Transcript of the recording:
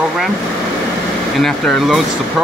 Program, and after it loads the